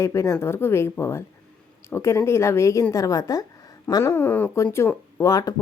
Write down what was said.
అయిపోయినంత వరకు వేగిపోవాలి. ఓకేనండి. ఇలా వేగిన తర్వాత మనం కొంచెం వాటర్.